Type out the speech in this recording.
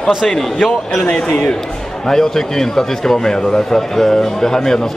Vad säger ni? Ja eller nej till EU? Nej, jag tycker inte att vi ska vara med då, därför att det här medlemskapet.